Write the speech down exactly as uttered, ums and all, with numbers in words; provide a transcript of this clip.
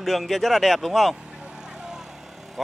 Đường kia rất là đẹp đúng không?